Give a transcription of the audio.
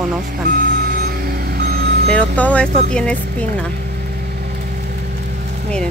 Conozcan. Pero todo esto tiene espina. Miren.